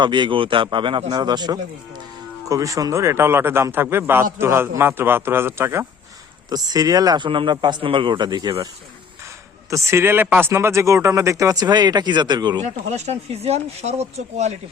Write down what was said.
সবই এই গরুতে পাবেন আপনারা দর্শক। খুবই সুন্দর। এটাও লটের দাম থাকবে মাত্র 72,000 টাকা। তো সিরিয়ালে আসুন আমরা 5 নম্বর গরুটা দেখি এবার। তো সিরিয়ালে 5 নম্বর যে গরুটা আমরা দেখতে পাচ্ছি ভাই, এটা কি জাতের গরু? এটা একটা হলস্টাইন ফ্রিজিয়ান, সর্বোচ্চ কোয়ালিটি।